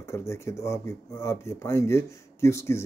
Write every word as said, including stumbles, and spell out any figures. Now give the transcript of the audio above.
कर देखें तो आप आप ये पाएंगे कि उसकी।